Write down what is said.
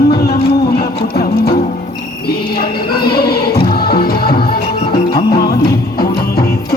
మూల పుటమ్మ అమ్మా నిప్పుల్ని.